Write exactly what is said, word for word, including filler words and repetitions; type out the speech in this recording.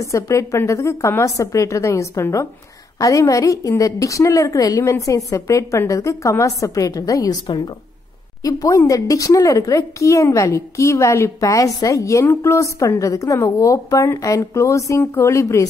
Separate பண்றதுக்கு comma separator தான் use பண்றோம். அதே மாதிரி இந்த டிக்ஷனரியில் இருக்கிற எலிமெண்ட்ஸையும் செப்பரேட் பண்றதுக்கு கமா செப்பரேட்டர் தான் யூஸ் பண்றோம். இப்போ இந்த டிக்ஷனரியில் இருக்கிற key and value key value பேர்ஸை enclose பண்றதுக்கு நம்ம open and closing curly brace.